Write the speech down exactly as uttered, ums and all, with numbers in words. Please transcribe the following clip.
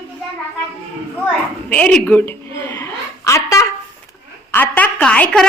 Very good. आता आता काय करा?